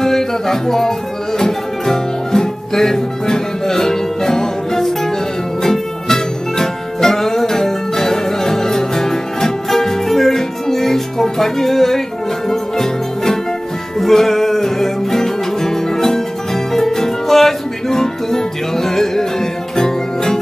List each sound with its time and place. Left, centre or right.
0.0 s music: centre